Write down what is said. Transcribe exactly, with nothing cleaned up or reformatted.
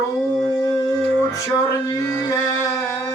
Чорніє.